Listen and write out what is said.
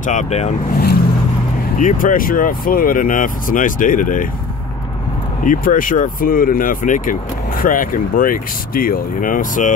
Top down. You pressure up fluid enough, it's a nice day today. You pressure up fluid enough and it can crack and break steel, you know? So.